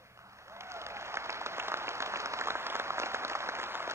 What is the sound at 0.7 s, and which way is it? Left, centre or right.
Applause, right.